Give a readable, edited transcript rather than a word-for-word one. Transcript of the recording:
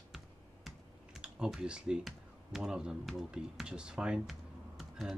Obviously, one of them will be just fine, and